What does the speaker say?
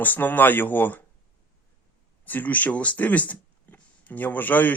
Основна його цілюща властивість, я вважаю,